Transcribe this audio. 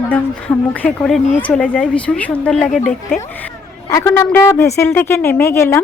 একদম মুখে করে নিয়ে চলে যায়, ভীষণ সুন্দর লাগে দেখতে। এখন আমরা ভেসেল থেকে নেমে গেলাম।